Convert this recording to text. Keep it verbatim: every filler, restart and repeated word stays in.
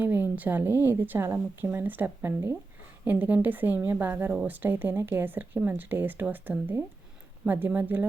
వేయించాలి. ఇది చాలా ముఖ్యమైన స్టెప్ అండి. ఎందుకంటే సేమియా బాగా రోస్ట్ అయితేనే కేసరికి మంచి టేస్ట్ వస్తుంది. మధ్య మధ్యలో.